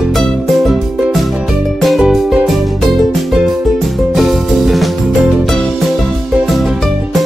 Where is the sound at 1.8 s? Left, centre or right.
Centre.